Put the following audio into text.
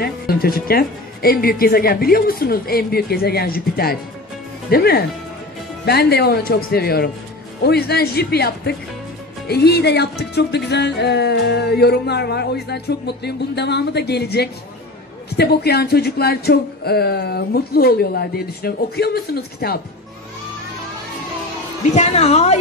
Çocukken en büyük gezegen biliyor musunuz? En büyük gezegen Jüpiter. Değil mi? Ben de onu çok seviyorum. O yüzden Jipi yaptık. İyi de yaptık. Çok da güzel yorumlar var. O yüzden çok mutluyum. Bunun devamı da gelecek. Kitap okuyan çocuklar çok mutlu oluyorlar diye düşünüyorum. Okuyor musunuz kitap? Bir tane hayır.